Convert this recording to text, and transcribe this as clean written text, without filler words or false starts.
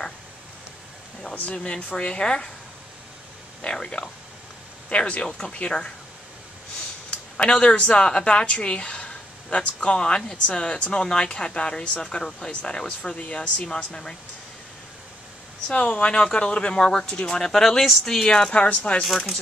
I'll zoom in for you here. There we go. There's the old computer. I know there's a battery that's gone. It's an old NiCad battery, so I've got to replace that. It was for the CMOS memory. So I know I've got a little bit more work to do on it, but at least the power supply is working.